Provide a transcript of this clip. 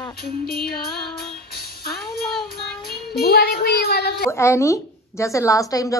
India, I love my India. बुआ देखो ये वाला। एनी जैसे लास्ट टाइम जब।